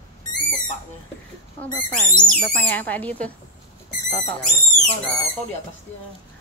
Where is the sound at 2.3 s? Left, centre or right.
Centre.